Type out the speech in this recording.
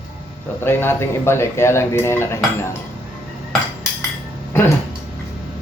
So try natin ibalik, kaya lang di na yan nakahinang.